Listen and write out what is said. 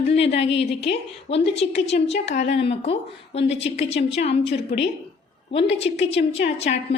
ಮೊದಲನೇದಾಗಿ ಇದಕ್ಕೆ ಒಂದು ಚಿಕ್ಕ ಚಮಚ ಕಾಲ ನಮಕು, ಒಂದು ಚಿಕ್ಕ ಚಮಚ ಆಮ್ಚೂರು ಪುಡಿ, ಒಂದು ಚಿಕ್ಕ ಚಮಚ ಚಾಟ್.